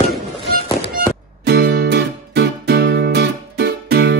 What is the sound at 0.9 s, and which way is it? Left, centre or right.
Music, right.